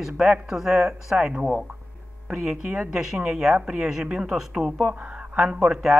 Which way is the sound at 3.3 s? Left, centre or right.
Centre.